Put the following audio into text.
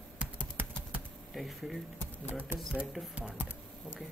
Text field dot set font. Okay.